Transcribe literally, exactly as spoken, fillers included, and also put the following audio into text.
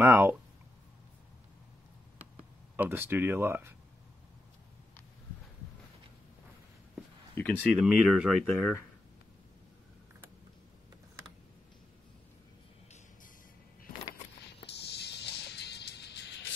Out of the StudioLive. You can see the meters right there.